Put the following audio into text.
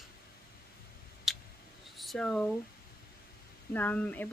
So now I'm able